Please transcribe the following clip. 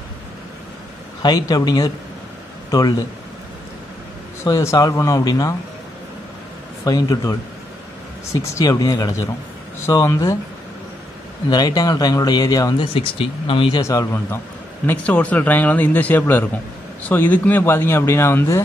Height அப்படிங்கிறது 12. So இதை solve பண்ணோம் அப்படின்னா 5 into 12 60 அப்படிங்கிறது கிடச்சிரும். ஸோ வந்து இந்த ரைட் ஆங்கிள் ட்ரையாங்கிளோட ஏரியா வந்து 60 நம்ம ஈஸியாக சால்வ் பண்ணிட்டோம். நெக்ஸ்ட் ஒரு சில ட்ரையாங்கிள் வந்து இந்த ஷேப்பில் இருக்கும். ஸோ இதுக்குமே பார்த்தீங்க அப்படின்னா வந்து.